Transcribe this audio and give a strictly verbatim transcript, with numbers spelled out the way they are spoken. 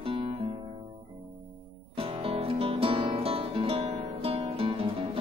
(no speech)